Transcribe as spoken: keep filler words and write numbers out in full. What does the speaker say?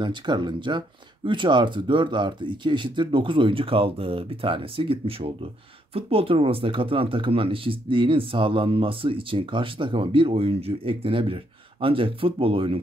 Çıkarılınca üç artı dört artı iki eşittir dokuz oyuncu kaldı. Bir tanesi gitmiş oldu. Futbol turnuvasına katılan takımların eşitliğinin sağlanması için karşı takıma bir oyuncu eklenebilir. Ancak futbol oyunun